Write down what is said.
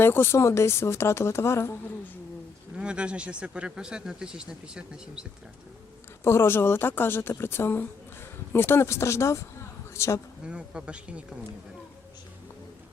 На яку суму десь ви втратили товару? Ну, мы должны сейчас все переписать, но тысяч на 50, на 70 тратили. Погрожували, так кажете при цьому? Ніхто не постраждав? Хоча б. Ну, по башке никому не дали.